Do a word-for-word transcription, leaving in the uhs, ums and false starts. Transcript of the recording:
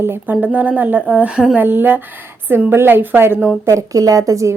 അല്ലേ? പണ്ടെന്ന് പറഞ്ഞാൽ നല്ല നല്ല സിമ്പിൾ ലൈഫായിരുന്നു, തിരക്കില്ലാത്ത ജീവിതം.